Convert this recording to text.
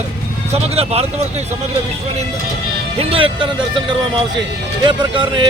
સમગ્ર ભારત વર્ષની, સમગ્ર વિશ્વની અંદર હિન્દુ એકતાના દર્શન કરવામાં આવશે. એ પ્રકારની.